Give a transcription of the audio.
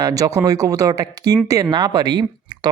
যখন ওই কবুতরটা কিনতে না পারি।